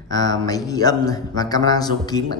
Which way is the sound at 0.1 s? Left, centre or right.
Centre.